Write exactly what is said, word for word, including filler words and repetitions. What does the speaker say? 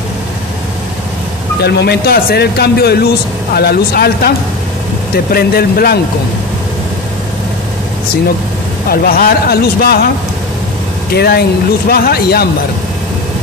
Y al momento de hacer el cambio de luz a la luz alta, te prende el blanco. Sino al bajar a luz baja, queda en luz baja y ámbar.